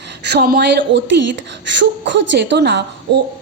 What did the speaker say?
সময়ের অতীত সূক্ষ্ম চেতনা ও।